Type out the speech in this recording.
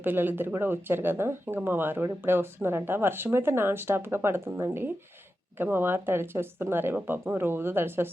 పిల్లలిద్దరు కూడా వచ్చారు కదా. ఇంకా మా వారు కూడా ఇప్పుడే వస్తున్నారంట. వర్షం అయితే నాన్ స్టాప్గా పడుతుందండి. ఇంకా మా వారు తడిచి వస్తున్నారేమో పాపం, రోజు తడిచి.